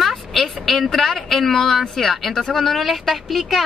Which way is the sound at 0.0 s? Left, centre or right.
Centre.